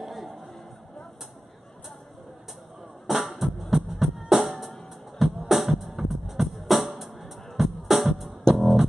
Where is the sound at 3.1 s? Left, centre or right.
Centre.